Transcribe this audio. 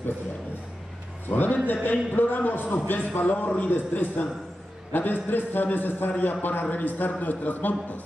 Especiales. Solamente te imploramos nos des valor y destreza, la destreza necesaria para realizar nuestras montas.